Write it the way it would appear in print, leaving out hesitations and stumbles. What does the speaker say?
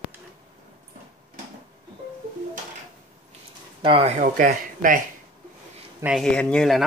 Rồi ok, đây. Này thì hình như là nó.